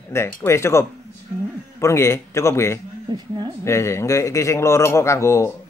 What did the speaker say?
Nek, wis cukup. Pun nggih, cukup nggih. Wis nak. Wis, iki sing loro kok kanggo.